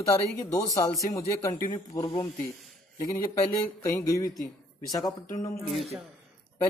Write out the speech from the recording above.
बता रही है कि 2 साल से मुझे कंटिन्यू प्रॉब्लम थी, लेकिन ये पहले कहीं गई हुई थी, विशाखापट्टनम गई हुई थी।